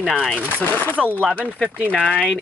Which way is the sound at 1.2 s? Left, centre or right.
Right.